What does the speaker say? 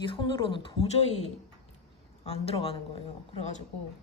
이 손으로는 도저히 안 들어가는 거예요. 그래가지고.